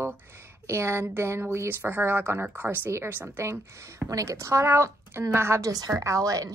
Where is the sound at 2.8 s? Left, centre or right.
Right.